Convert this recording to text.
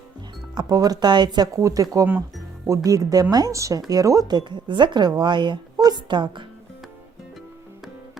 А повертається кутиком у бік, де менше, і ротик закриває. Ось так.